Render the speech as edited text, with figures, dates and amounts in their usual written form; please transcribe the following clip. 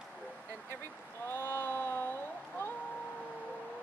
And every, oh.